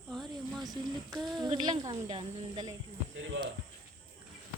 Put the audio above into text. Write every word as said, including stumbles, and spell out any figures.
ஆரியம்மா சில்லுக்கு. உங்ககிட்டலாம் காமிடா அந்த இந்த லைட்லாம்.